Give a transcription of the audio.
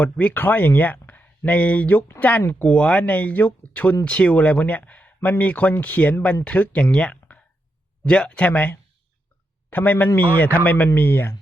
ทวิเคราะห์อย่างเงี้ย ในยุคจ้านกัวในยุคชุนชิวอะไรพวกเนี้ย มันมีคนเขียนบันทึกอย่างเงี้ย เยอะใช่ไหม ทำไมมันมีอ่ะทำไมมันมีอ่ะ?